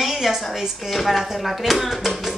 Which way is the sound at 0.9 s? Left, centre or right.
Centre.